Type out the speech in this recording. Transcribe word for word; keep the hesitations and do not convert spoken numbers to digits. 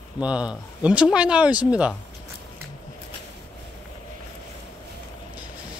뭐 엄청 많이 나와 있습니다.